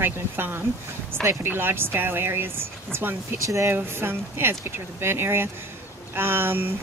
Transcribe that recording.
Craigburn Farm. So they're pretty large scale areas. There's one picture there of, there's a picture of the burnt area.